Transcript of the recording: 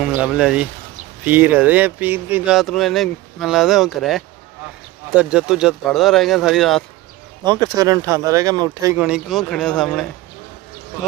लभ लिया जी। पीर है ये पीर की रात नूं इन्हें मैनूं लगदा ओह् करे तहज्जुद तुज्जत पढ़दा रह गया सारी रात। ओह् सवेरे उठांदा रह गया, मैं उट्ठेआ ही कोनी, क्यों खड़ेआ सामने।